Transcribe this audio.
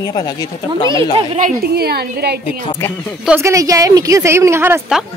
इ'यां पता कि इत्थै त्रप्पड़ा म्हल्ला ऐ। वैरायटियां न, वैरायटियां। तुस गै लेइयै आए, मिगी सेही बी निं हा रस्ता।